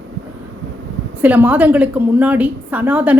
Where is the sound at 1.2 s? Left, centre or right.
Centre.